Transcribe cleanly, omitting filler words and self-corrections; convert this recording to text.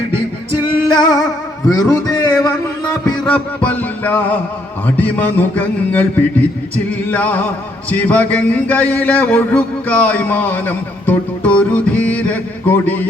പിടിച്ചില്ല, വെറുതെ വന്ന പിറപ്പല്ല, അടിമനുഖങ്ങൾ പിടിച്ചില്ല. ശിവഗംഗയിലെ ഒഴുക്കായി മാനം തൊട്ടൊരു ധീരക്കൊടി.